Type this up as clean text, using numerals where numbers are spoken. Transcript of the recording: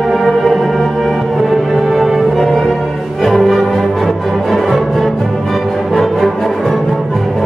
(no speech)